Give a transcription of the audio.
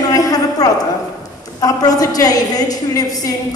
I have a brother, our brother David, who lives in